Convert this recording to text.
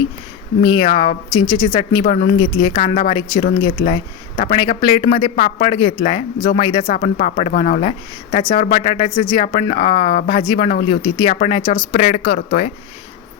मी चिंचेची चटणी बनवून घेतली आहे, कांदा बारीक चिरून घेतला आहे. तर आपण एका प्लेटमध्ये पापड घेतला आहे, जो मैद्याचा आपण पापड बनवला आहे. त्याच्यावर बटाट्याचं जी आपण भाजी बनवली होती ती आपण याच्यावर स्प्रेड करतो आहे.